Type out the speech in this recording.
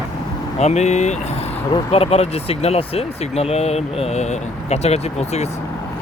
আমি রোড পারাপারের যে সিগন্যাল আছে, সিগন্যালের কাছাকাছি পৌঁছে গেছি।